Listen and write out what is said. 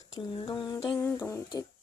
딩동댕동.